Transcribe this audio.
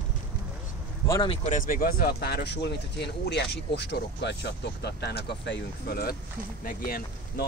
Van, amikor ez még azzal párosul, mint hogyha ilyen óriási ostorokkal csattogtatnának a fejünk fölött, meg ilyen.